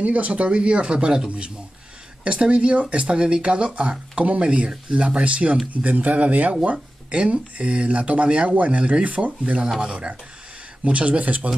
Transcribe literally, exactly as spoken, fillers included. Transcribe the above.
Bienvenidos a otro vídeo Repara tú mismo. Este vídeo está dedicado a cómo medir la presión de entrada de agua en eh, la toma de agua en el grifo de la lavadora. Muchas veces podemos